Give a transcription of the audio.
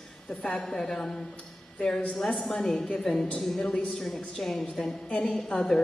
The fact that there's less money given to Middle Eastern exchange than any other